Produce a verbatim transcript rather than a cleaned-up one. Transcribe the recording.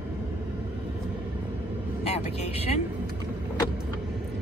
Navigation.